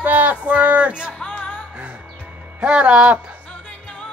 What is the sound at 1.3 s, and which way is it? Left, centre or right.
Music, left.